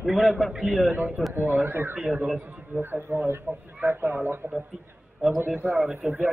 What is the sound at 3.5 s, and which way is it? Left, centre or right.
A man's voice, right.